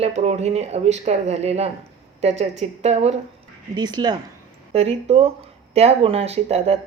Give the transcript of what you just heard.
प्रौढीने आविष्कार झालेला त्याच्या चित्तावर दिसला तरी तो त्या गुणाशी तादात्म्य.